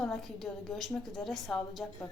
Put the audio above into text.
Sonraki videoda görüşmek üzere. Sağlıcakla.